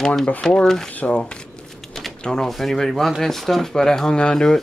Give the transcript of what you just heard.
One before, so don't know if anybody wants that stuff, but I hung on to it.